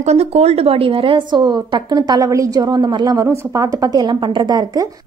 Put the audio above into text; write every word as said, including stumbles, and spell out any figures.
எனக்கு வந்து கோல்டு பாடி வேறு, ஸோ டக்குன்னு தலைவலி, ஜுரம் அந்த மாதிரிலாம் வரும். ஸோ பார்த்து பார்த்து எல்லாம் பண்ணுறதா இருக்குது.